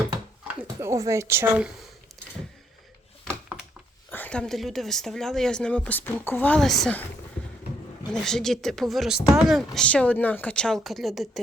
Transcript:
Овеча. Там, де люди виставляли, я з ними поспілкувалася. Вони вже діти повиростали. Ще одна качалка для дитини.